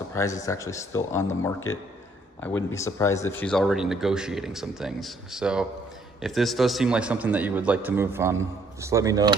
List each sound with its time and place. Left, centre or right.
0.1 s speech: centre